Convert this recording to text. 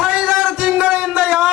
5-6 ತಿಂಗಳಿಂದ ಯಾವ.